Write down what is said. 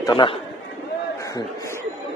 Ito na.